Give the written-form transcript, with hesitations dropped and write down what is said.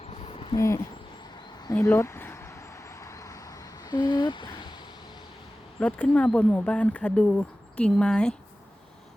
นี่ นี่รถ ปึ๊บ รถขึ้นมาบนหมู่บ้านค่ะดูกิ่งไม้